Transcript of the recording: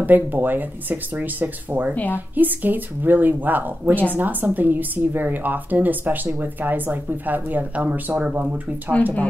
A big boy, I think 6'3", 6'4". Yeah. He skates really well, which is not something you see very often, especially with guys like we have Elmer Soderblom, which we've talked about.